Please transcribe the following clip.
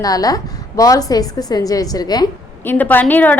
அதனால் பால் சைஸ்க்கு செஞ்சு வச்சுருக்கேன். இந்த பன்னீரோட.